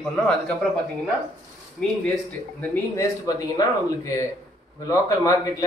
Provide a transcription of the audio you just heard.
பண்ணோம். அதுக்கப்புறம் பார்த்தீங்கன்னா மீன் வேஸ்ட்டு. இந்த மீன் வேஸ்ட்டு பார்த்தீங்கன்னா உங்களுக்கு லோக்கல் மார்க்கெட்டில்.